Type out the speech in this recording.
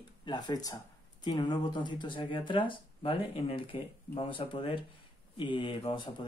La fecha. Tiene unos botoncitos aquí atrás, ¿vale? En el que vamos a poder.